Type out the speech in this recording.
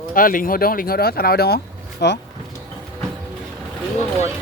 Ah, lingho dong, lingho dong, tanaw dong oh. Oh. Linghod.